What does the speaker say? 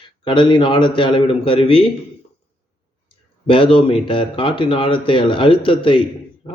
கடலின் ஆழத்தை அளவிடும் கருவி பேதோமீட்டர். காற்றின் ஆழத்தை அழுத்தத்தை